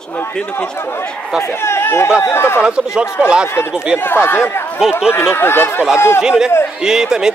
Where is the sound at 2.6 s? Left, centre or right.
Right.